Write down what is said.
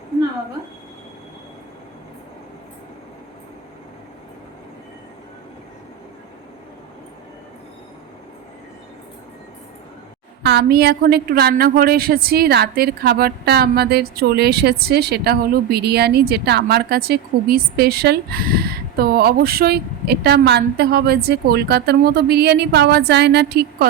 না বাবা। আমি এখন একটু রান্নাঘরে এসেছি। রাতের খাবারটা আমাদের চলে এসেছে, সেটা হলো বিরিয়ানি, যেটা আমার কাছে খুবই স্পেশাল। তো অবশ্যই এটা মানতে হবে যে কলকাতার মতো বিরিয়ানি পাওয়া যায় না, ঠিক।